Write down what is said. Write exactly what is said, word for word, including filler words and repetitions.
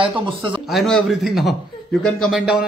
तो मुझसे I know everything now, you can comment down.